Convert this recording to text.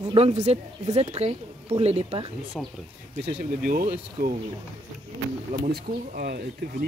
Donc vous êtes prêts pour le départ? Nous sommes prêts. Monsieur le chef de bureau, est-ce que la MONUSCO a été venue?